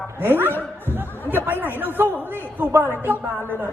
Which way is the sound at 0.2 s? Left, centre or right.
Right.